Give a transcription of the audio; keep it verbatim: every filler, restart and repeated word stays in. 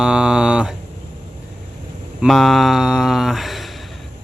Ma.